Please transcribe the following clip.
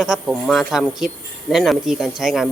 นะครับผมมาทำคลิปแนะนำวิธีการใช้งาน